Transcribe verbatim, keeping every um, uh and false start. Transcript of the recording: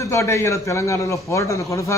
తోటే ఇలా తెలంగాణలో పోరాటాలు కొనసాగు.